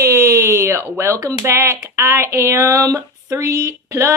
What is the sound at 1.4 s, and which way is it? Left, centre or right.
Speech, right.